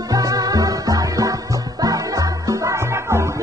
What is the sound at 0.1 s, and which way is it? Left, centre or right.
Music, right.